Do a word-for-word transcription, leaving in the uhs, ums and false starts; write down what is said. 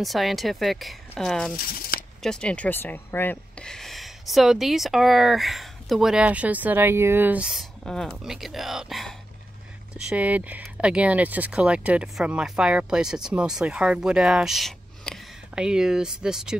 Scientific, um, just interesting, right? So these are the wood ashes that I use. Uh, let me get out the shade. Again, it's just collected from my fireplace. It's mostly hardwood ash. I use this two.